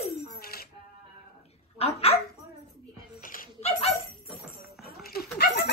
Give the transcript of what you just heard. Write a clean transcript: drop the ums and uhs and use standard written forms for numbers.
Arf, arf.